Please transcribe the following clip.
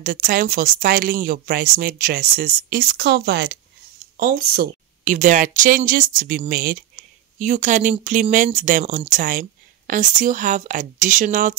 The time for styling your bridesmaid dresses is covered. Also, if there are changes to be made, you can implement them on time and still have additional